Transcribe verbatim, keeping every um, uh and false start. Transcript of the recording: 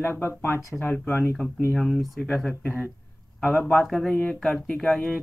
लगभग पाँच छः साल पुरानी कंपनी हम इसे कह सकते हैं। अगर बात करें ये करती क्या, ये।